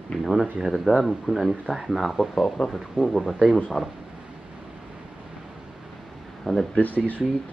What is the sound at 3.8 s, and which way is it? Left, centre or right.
Speech, centre.